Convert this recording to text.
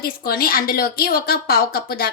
తీసుకొని అందులోకి ఒక పావు కప్పు దాకా.